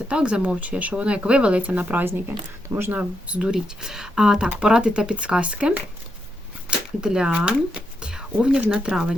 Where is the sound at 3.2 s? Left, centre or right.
Right.